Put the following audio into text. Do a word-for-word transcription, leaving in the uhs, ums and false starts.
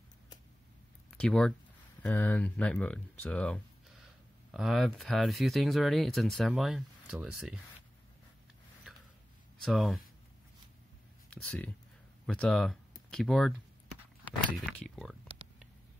Keyboard and night mode. So I've had a few things already. It's in standby. So let's see. So let's see. With the keyboard, let's see the keyboard.